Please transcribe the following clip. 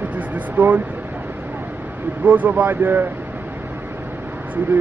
It is the stone. It goes over there to the.